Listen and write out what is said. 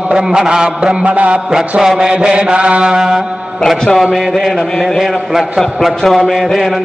ब्रह्मणा ब्रह्मणा प्लक्षो मेधेन प्लक्षो मेधेन मेधेन प्लक्षः प्लक्षो मेधेन।